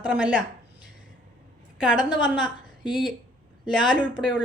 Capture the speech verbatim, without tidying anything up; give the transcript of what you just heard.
മാത്രമല്ല, കടന്നു വന്ന ഈ ലാൽ ഉൾപ്പെടെയുള്ള.